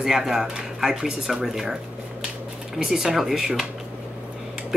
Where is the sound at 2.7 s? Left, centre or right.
Centre.